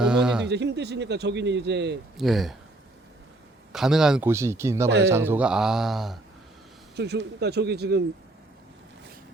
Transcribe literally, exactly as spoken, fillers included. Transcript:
어머니도 이제 힘드시니까 저기는 이제 예. 가능한 곳이 있긴 있나 봐요, 네. 장소가. 아. 저, 저 그러니까 저기 지금.